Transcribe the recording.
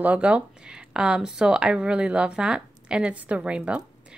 Logo. So I really love that. And it's the rainbow.